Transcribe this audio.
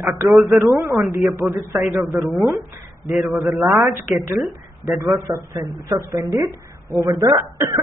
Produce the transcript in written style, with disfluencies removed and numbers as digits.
Across the room, on the opposite side of the room, there was a large kettle that was suspended over the